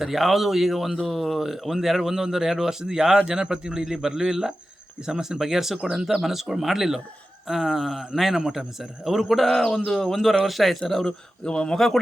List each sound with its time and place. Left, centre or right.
0.0 s a man's voice: centre
3.2 s speech: right
6.1 s a man's voice: centre
9.3 s a man's voice: centre
11.4 s speech: left